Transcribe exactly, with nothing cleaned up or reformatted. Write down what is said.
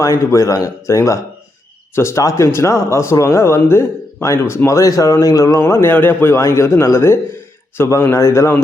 வாங்கிட்டு போயிடுறாங்க, சரிங்களா? ஸோ ஸ்டாக் இருந்துச்சுன்னா வர சொல்லுவாங்க, வந்து வாங்கிட்டு. மதுரை சரௌண்டிங்கில் உள்ளவங்களாம் நேரடியாக போய் வாங்கிக்கிறது நல்லது. ஸோ பாருங்க, நிறைய இதெல்லாம் வந்து.